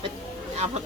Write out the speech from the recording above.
เอาผัก